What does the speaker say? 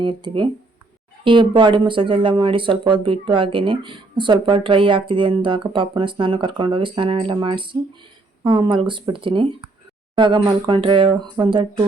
ಇರ್ತೀವಿ. ಈ body massage ಎಲ್ಲ ಮಾಡಿ ಸ್ವಲ್ಪ ಹೊತ್ತು ಬಿಟ್ಟು, ಹಾಗೆಯೇ ಸ್ವಲ್ಪ ಡ್ರೈ ಆಗ್ತಿದೆ ಅಂದಾಗ ಪಾಪುನ ಸ್ನಾನ ಕರ್ಕೊಂಡೋಗಿ ಸ್ನಾನ ಎಲ್ಲ ಮಾಡಿಸಿ ಮಲಗಿಸ್ಬಿಡ್ತೀನಿ. ಇವಾಗ ಮಲ್ಕೊಂಡ್ರೆ ಒಂದು 2.